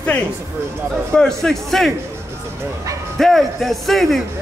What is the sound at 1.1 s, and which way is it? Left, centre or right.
Speech, centre.